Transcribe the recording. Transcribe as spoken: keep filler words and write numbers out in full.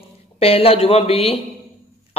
पहला जुमा भी।